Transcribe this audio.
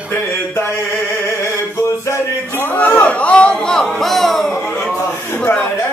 दर गुजर।